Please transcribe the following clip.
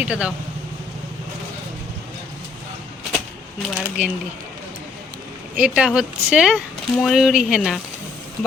এটা দাও, বারগেন্ডি। এটা হচ্ছে ময়ূরী হেনা।